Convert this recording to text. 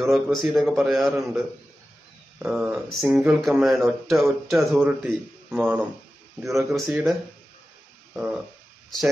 ബ്യൂറോക്രസിയിലൊക്കെ പറയാറുണ്ട്, single command, ഒറ്റ authority വേണം. ബ്യൂറോക്രസിയുടെ.